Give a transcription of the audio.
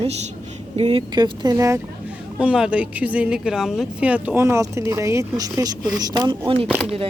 Göğük köfteler. Bunlar da 250 gramlık. Fiyatı 16 lira 75 kuruştan 12 liraya.